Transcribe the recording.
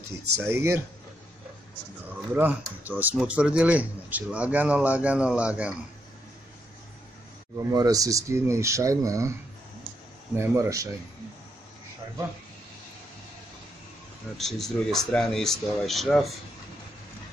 Cajger. Dobro, to smo utvrdili. Znači, lagano, lagano, lagano. Mora se skine i šajba, a? Ne mora šajba. Šajba. Znači, s druge strane isto ovaj šraf.